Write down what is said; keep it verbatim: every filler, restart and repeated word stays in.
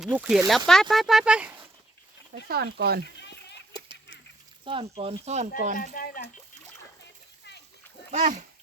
ลูกเขียดแล้วไปไปไปไป ไปซ่อนก่อน ซ่อนก่อนซ่อนก่อน ไป